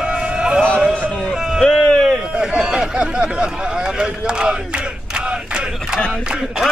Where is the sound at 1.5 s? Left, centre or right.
Centre.